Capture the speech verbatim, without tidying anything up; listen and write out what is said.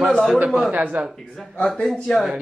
Până la urmă, Exact. Atenția.